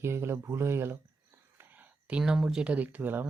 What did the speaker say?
কী হয়ে গেল? ভুল হয়ে গেল। 3 নম্বর যেটা দেখতে পেলাম।